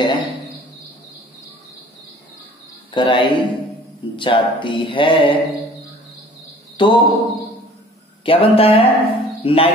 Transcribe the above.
कराई जाती है तो क्या बनता है?